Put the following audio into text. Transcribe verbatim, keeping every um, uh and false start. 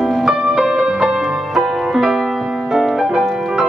(no speech)